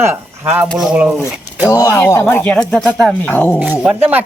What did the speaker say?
હા, બોલો બોલો. ઓ, આવો. તમારે ઘેર જ જતા હતા અમે. આવો. પણ તે.